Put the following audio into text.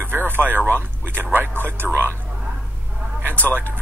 To verify a run, we can right-click the run and select